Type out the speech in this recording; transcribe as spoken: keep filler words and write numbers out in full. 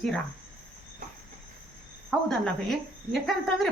ಹೌದಲ್ಲವೇ? ಯಾಕಂತಂದರೆ.